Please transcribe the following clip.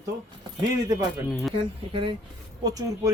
তো নিয়ে নিতে পারবেন। এখানে প্রচুর।